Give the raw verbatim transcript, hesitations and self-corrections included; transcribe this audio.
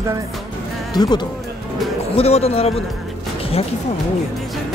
だね。どういうこと？ここでまた並ぶの？欅ファン多い。